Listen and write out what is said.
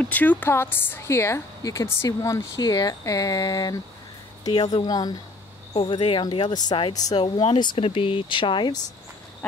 Two pots here. You can see one here and the other one over there on the other side. So one is going to be chives.